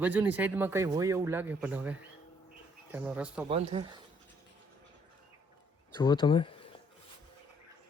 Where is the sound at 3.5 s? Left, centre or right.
Centre.